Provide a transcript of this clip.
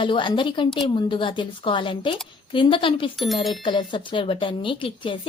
అందరికంటే ముందుగా తెలుసుకోవాలంటే క్రింద కనిపిస్తున్న red colour subscribe button ని క్లిక్ చేసి.